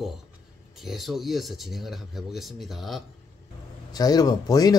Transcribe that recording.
계속 이어서 진행을 한번 해보겠습니다. 자, 여러분 보이는